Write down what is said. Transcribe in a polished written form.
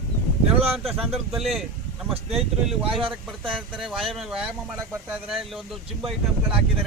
ತೆರಳುವಂಥ ಸಂದರ್ಭದಲ್ಲಿ ನಮ್ಮ ಸ್ನೇಹಿತರು ಇಲ್ಲಿ ವ್ಯಾಯಾಮಕ್ಕೆ ಬರ್ತಾ ಇರ್ತಾರೆ, ವ್ಯಾಯಾಮ ಮಾಡಕ್ಕೆ ಬರ್ತಾ ಇದ್ದಾರೆ. ಇಲ್ಲಿ ಒಂದು ಜಿಮ್ ಐಟಮ್ಗಳು ಹಾಕಿದ್ದಾರೆ.